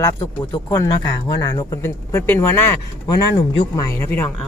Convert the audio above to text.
รับทุกผู้ทุกคนเนาะค่ะหัวหน้านกเพิ่นเป็นหัวหน้าหนุ่มยุคใหม่นะพี่น้องเอา